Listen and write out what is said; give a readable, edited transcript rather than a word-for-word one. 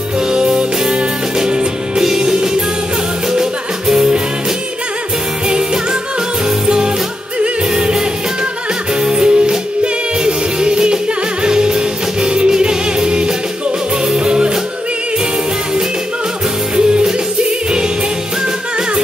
ポーカーフェイス、君の言葉、涙、笑顔、その裏側全て知りたい。綺麗な心以外も許して。